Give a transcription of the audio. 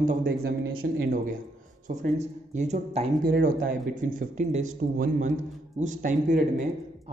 Of the examination and हो गया। So friends, ये जो टाइम पीरियड होता है between 15 days to 1 month, उस टाइम पीरियड में।